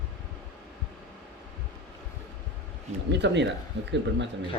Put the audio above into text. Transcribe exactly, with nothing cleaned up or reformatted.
มีซ้ำนี่แหละมันขึ้นเป็นมาซ้ำนี่